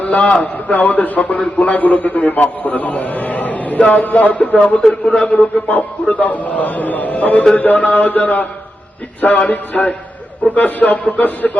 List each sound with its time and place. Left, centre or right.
0.0 s a man's voice: left
9.5 s a man's voice: left